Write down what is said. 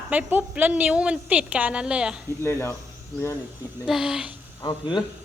ไปปุ๊บแล้วนิ้วมันติดกับอันนั้นเลยอะ ติดเลยแล้ว เนื้อนี่ติดเลย เอาถือ